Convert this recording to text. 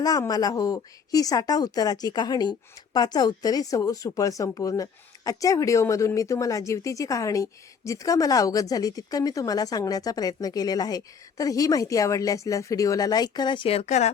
आम्हाला हो ही साठा उत्तराची कहाणी पाचा उत्तरे सुफळ संपूर्ण. आजच्या व्हिडिओमधून मी तुम्हाला जीवतीची कहाणी जितका मला अवगत झाली तितका मी तुम्हाला सांगण्याचा प्रयत्न केलेला आहे. तर ही माहिती आवडली असल्यास व्हिडिओला लाईक करा, शेअर करा.